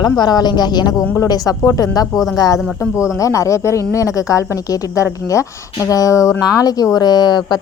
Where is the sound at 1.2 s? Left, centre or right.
Left.